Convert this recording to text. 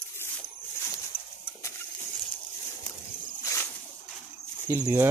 ที่เหลือ